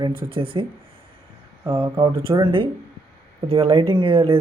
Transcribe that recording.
Friends వచ్చేసి. కాబట్టి చూడండి, కొద్దిగా లైటింగ్ లేదు.